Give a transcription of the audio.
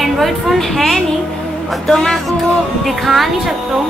Android phone है नहीं तो मैं आपको वो दिखा नहीं सकता हूँ।